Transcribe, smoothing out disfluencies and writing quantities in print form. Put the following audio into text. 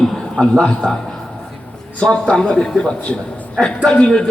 আল্লাহ তাআলা। সব তো আমরা দেখতে পাচ্ছি না। একটা দিনের।